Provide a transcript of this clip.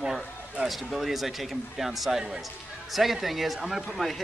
More stability as I take him down sideways. Second thing is I'm going to put my